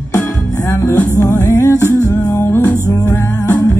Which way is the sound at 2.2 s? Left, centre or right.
Left.